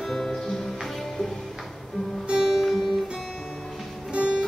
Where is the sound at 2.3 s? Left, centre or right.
Centre.